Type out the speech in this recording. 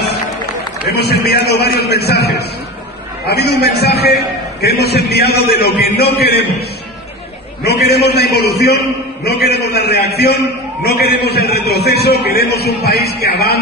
Hemos enviado varios mensajes. Ha habido un mensaje que hemos enviado de lo que no queremos. No queremos la involución, no queremos la reacción, no queremos el retroceso, queremos un país que avance.